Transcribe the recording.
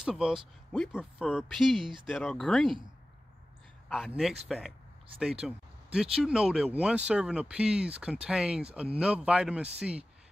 Most of us, we prefer peas that are green. Our next fact, stay tuned. Did you know that one serving of peas contains enough vitamin C